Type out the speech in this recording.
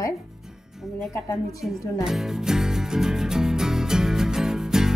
মানে কাটা মেচিনটো নাই।